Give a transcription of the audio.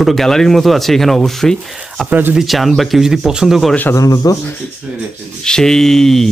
ছোট গ্যালারির মতো আছে এখানে। অবশ্যই আপনারা যদি চান বা কেউ যদি পছন্দ করে সাধারণত সেই।